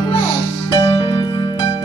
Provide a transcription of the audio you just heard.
Wish.